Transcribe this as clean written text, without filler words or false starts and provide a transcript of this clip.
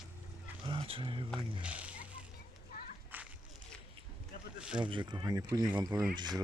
Raczej chyba nie. Dobrze, kochani, później wam powiem, czy się